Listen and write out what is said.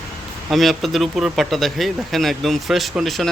আমি আপনাদের উপরের পার্টটা দেখাই। দেখেন একদম ফ্রেশ কন্ডিশনে।